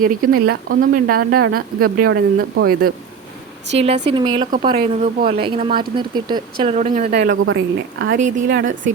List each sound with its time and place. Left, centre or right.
0.0 s speech: right
3.8 s a woman's voice: right
4.7 s speech: right
5.5 s speech: right